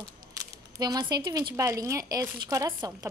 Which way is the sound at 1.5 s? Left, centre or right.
Right.